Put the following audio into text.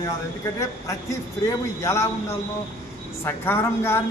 ఎందుకంటే ప్రతి ఫ్రేమ్ ఎలా ఉండాలనో సకారం గారిని.